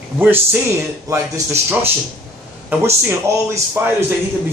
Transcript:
We're seeing like this destruction, and we're seeing all these fighters that he can be.